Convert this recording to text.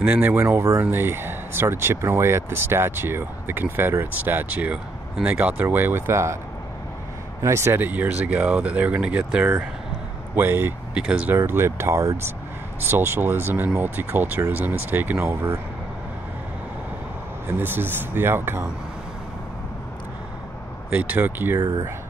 And then they went over and they started chipping away at the statue, the Confederate statue, and they got their way with that. And I said it years ago that they were going to get their way because they're libtards. Socialism and multiculturalism is taken over. And this is the outcome. They took your